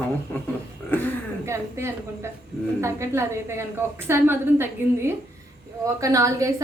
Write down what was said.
ఇంకా అంతే అనుకుంటా, తగ్గట్లేదు. అదైతే కనుక ఒకసారి మాత్రం తగ్గింది, ఒక 4-5.